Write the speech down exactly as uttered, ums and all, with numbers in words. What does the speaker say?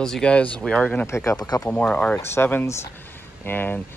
You guys, we are gonna pick up a couple more R X sevens and